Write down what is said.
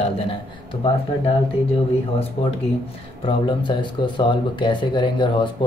डाल देना है। तो पासवर्ड डालते ही जो भी हॉटस्पॉट की प्रॉब्लम्स है इसको सॉल्व कैसे करेंगे और हॉटस्पॉट।